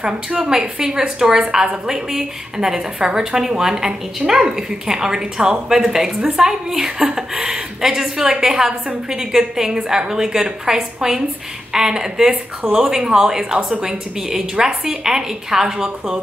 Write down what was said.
From two of my favorite stores as of lately, and that is Forever 21 and H&M, if you can't already tell by the bags beside me. I just feel like they have some pretty good things at really good price points, and this clothing haul is also going to be a dressy and a casual clothing.